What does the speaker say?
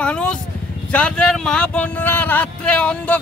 মানুষ, যাদের মা বোনরা রাত্রে অন্ধকার।